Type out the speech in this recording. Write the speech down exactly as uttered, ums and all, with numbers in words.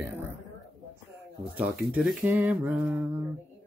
Camera. Was talking to the camera.